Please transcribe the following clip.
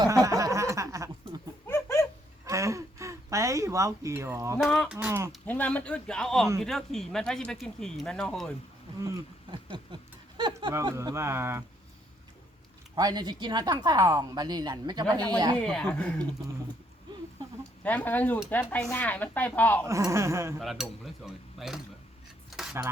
ไปเว้าขี้ออก เนาะ เห็นว่ามันอึดก็เอาออกอยู่เด้อขี้มัน ไผสิไปกินขี้มันเนาะเฮ้ย เว้าเลยว่า ข้อยนี่สิกินหาทั้งของบัดนี้นั่น มันจะบ่เหี่ย เหี่ย แต่มันหลุดแต่ไปง่าย มันไปพอ ตลาดดงเลยส่งไปเหมือน ตล